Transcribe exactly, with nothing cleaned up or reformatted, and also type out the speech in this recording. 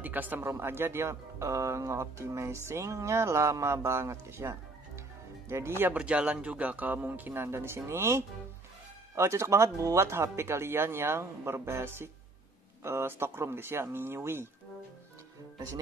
Di custom ROM aja dia uh, nge-optimizingnya lama banget guys ya. Jadi ya berjalan juga kemungkinan. Dan di sini uh, cocok banget buat H P kalian yang berbasic uh, stock ROM guys ya, M I U I. Di sini.